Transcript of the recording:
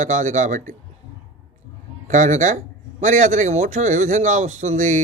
కాదు కాబట్టి. కనుక మరి అతనికి మోక్షం ఏ విధంగా వస్తుంది?